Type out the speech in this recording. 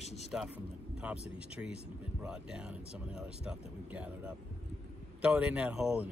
And stuff from the tops of these trees that have been brought down and some of the other stuff that we've gathered up. Throw it in that hole and